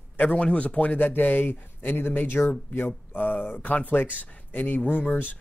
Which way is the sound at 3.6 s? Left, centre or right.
Left.